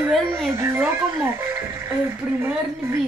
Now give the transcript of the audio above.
Nivel me duró como el primer